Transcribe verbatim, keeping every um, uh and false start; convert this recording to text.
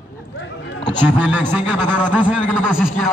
अच्छी fielding, single के द्वारा दूसरे रन के लिए कोशिश किया।